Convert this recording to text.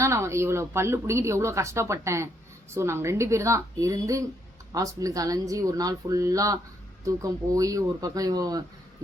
நான் இவ்வளோ பல்லு பிடிங்கிட்டு எவ்வளோ கஷ்டப்பட்டேன். ஸோ நாங்கள் ரெண்டு பேர் தான் இருந்து ஹாஸ்பிட்டலுக்கு அலைஞ்சி ஒரு நாள் ஃபுல்லாக தூக்கம் போய் ஒரு பக்கம்.